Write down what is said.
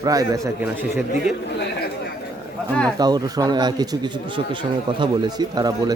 প্রায় বেচা কেনা শেষের দিকে। আমরা কারোর সঙ্গে কিছু কিছু কৃষকের সঙ্গে কথা বলেছি, তারা বলে।